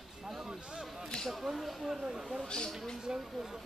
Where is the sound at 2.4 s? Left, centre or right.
Left.